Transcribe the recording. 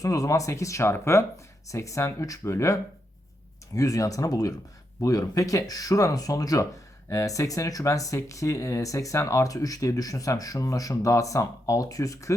O zaman 8 çarpı 83 bölü 100 yanıtını buluyorum. Peki şuranın sonucu 83'ü ben 80 artı 3 diye düşünsem, şununla şunu dağıtsam 640.